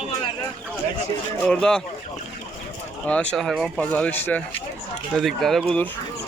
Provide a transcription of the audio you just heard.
Orada. Arkadaşlar hayvan pazarı işte dedikleri budur.